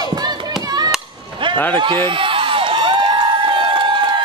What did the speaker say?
All right, kid.